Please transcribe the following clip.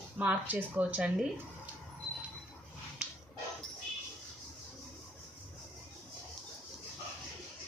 Mark చేసుకోవచ్చండి.